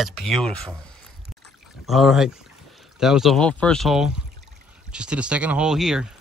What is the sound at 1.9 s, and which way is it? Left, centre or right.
Speech, centre.